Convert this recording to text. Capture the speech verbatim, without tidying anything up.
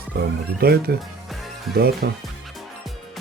Ставимо "Додайте", дата.